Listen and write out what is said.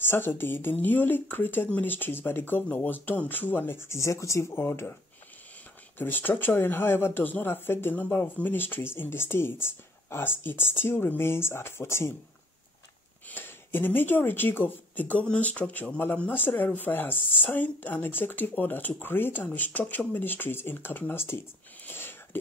Saturday, the newly created ministries by the governor was done through an executive order. The restructuring, however, does not affect the number of ministries in the state, as it still remains at 14. In a major rejig of the governance structure, Malam Nasir El-Rufai has signed an executive order to create and restructure ministries in Kaduna State. The